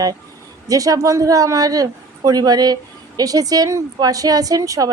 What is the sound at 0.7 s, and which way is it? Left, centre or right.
A woman's voice, right.